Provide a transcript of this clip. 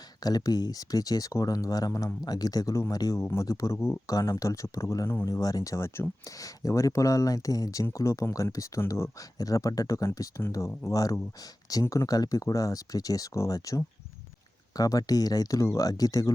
కలిపి స్ప్రే చేసుకోవడం ద్వారా మనం అగ్గి తెగులు మరియు మొగి పురుగు, కాండం తొలుచు పురుగులను నివారించవచ్చు. ఎవరి పొలాల్లో అయితే జింకు లోపం కనిపిస్తుందో, ఎర్రపడ్డట్టు కనిపిస్తుందో వారు జింకును కలిపి కూడా స్ప్రే చేసుకోవచ్చు. కాబట్టి రైతులు అగ్గి తెగులు.